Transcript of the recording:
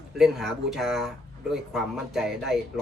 เล่นหาบูชาด้วยความมั่นใจได้